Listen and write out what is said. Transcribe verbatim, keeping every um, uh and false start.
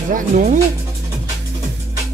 Is that normal?